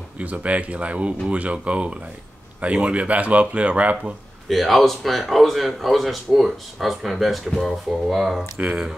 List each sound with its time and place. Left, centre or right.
0.2 s speech: right
4.5 s speech: centre